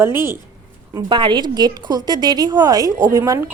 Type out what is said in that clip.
বাড়ির গেট খুলতে দেরি হয় অভিমান।